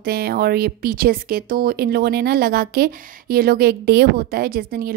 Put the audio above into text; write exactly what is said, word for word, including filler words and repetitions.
हैं और ये पीचेस के, तो इन लोगों ने ना लगा के ये लोग एक डे होता है जिस दिन ये।